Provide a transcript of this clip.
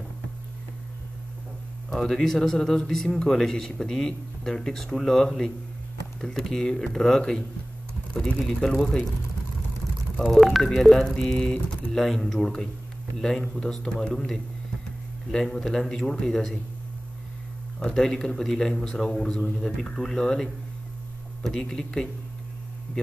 او د دې سره سره تاسو دې سیم کولای شئ چې په دې د ټیکسټ ټول واخلئ، دلته کې ډرا کوئ، په دې کې لیکل وکړئ او هغې ته بیا لاندې لاین جوړ کړئ. لاین خو تاسو ته معلوم دی، لاین ورته لاندې جوړ کړئ داسې، او دا لیکل په دې لاین مو سره وغورځوئ. نو د پیک ټول راولئ، په دې کلیک کړئ.